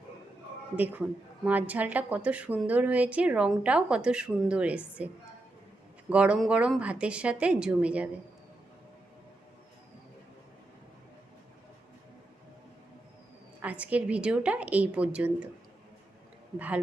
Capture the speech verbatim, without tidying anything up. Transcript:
দেখুন মাছ ঝালটা কত সুন্দর হয়েছে, রঙটাও কত সুন্দর এসছে। গরম গরম ভাতের সাথে জমে যাবে। আজকের ভিডিওটা এই পর্যন্ত। ভালো।